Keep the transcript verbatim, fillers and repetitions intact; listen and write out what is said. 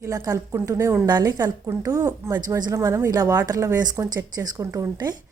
ఇలా కలుపుకుంటూనే ఉండాలి. కలుపుకుంటూ మధ్య మధ్యలో మనం ఇలా వాటర్లో వేసుకొని చెక్ చేసుకుంటూ ఉంటే.